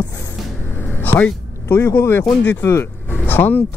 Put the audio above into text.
はい、ということで本日反